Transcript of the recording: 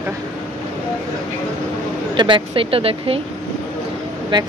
এটা ব্যাক সাইডটা দেখাই। ব্যাক।